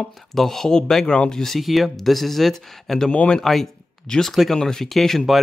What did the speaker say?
The whole background you see here, this is it. And the moment I just click on notification, by